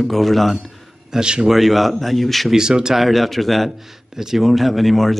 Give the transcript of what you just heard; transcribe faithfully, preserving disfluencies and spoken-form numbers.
Govardhan. That should wear you out. Now you should be so tired after that that you won't have any more.